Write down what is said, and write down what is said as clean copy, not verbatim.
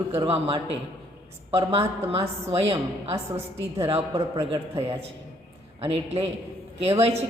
કરવા માટે પરમાત્મા સ્વયં આ સૃષ્ટિ ધરા ઉપર પ્રગટ થયા છે. અને એટલે કહેવાય છે.